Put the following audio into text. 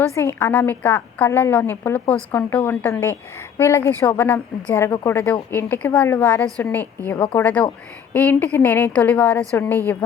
చూసి అనామిక కళ్ళల్లో నిప్పులు పోసుకుంటూ ఉంటుంది. వీళ్ళకి శోభనం జరగకూడదు, ఇంటికి వాళ్ళు వారసుణ్ణి ఇవ్వకూడదు, ఈ ఇంటికి నేనే తొలి వారసుణ్ణి.